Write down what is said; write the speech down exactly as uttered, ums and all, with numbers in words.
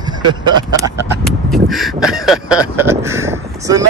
So now.